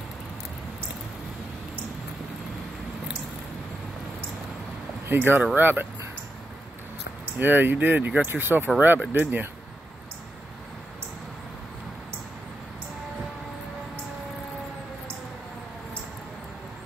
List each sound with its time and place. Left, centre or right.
5.0 s speech: right
7.3 s speech: right